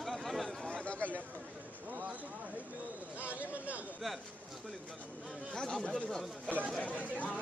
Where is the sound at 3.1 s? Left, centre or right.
Right.